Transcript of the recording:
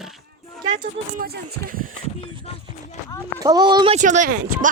Gel topu bulma challenge gel. Topu bulma challenge.